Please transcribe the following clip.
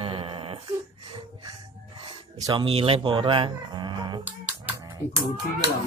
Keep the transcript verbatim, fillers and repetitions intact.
Iso milih apa ora? Iku.